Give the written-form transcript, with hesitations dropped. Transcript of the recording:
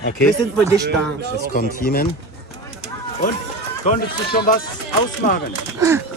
Okay. Wir sind für dich da. Es kommt He-Man. Und? Konntest du schon was ausmachen?